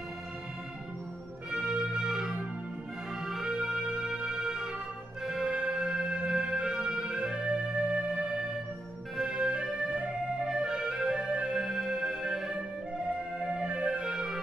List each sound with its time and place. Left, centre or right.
1.5 s music: centre
5.2 s organ: centre
5.5 s music: centre
13.0 s music: right